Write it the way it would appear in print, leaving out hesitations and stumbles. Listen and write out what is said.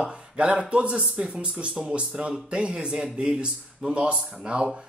Galera, todos esses perfumes que eu estou mostrando, tem resenha deles no nosso canal.